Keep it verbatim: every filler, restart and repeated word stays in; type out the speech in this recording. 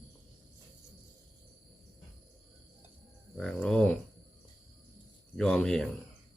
วางลง ยอมแห้ง